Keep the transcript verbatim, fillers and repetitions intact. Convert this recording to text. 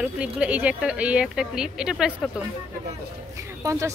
ক্লিপগুলো, এই যে একটা, এই একটা ক্লিপ, এটার প্রাইস কত? পঞ্চাশ।